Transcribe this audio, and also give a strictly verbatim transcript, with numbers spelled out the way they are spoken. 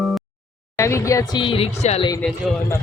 આવી ગયા છીએ રિક્ષા લઈને. જો એમાં.